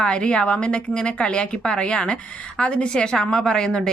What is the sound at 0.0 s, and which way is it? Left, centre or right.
A woman's voice, centre.